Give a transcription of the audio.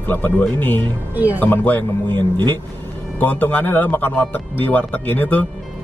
Kelapa Dua ini. Teman gue yang nemuin. Jadi keuntungannya adalah makan warteg di warteg ini tuh.